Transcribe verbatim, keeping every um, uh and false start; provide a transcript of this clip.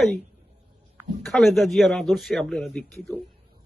খালেদা জিয়ার আদর্শে আপনারা দীক্ষিত।